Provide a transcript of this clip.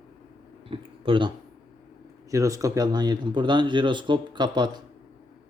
Buradan. Jiroskop yazılan yerdən. Buradan jiroskop kapat.